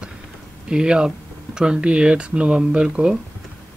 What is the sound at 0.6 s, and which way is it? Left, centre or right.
Speech, centre.